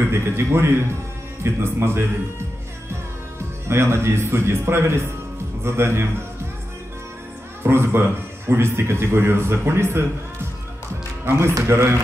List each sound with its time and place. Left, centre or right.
0.1 s a man's voice: right
3.6 s a man's voice: right
7.6 s a man's voice: right
11.2 s a man's voice: right